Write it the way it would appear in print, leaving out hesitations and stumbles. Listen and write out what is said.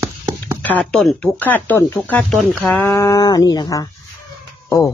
คาต้น สุกคาต้น สุกคาต้นค่ะ นี่นะคะ โอ้